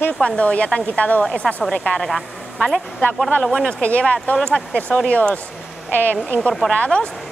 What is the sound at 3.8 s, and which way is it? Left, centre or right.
Speech, left.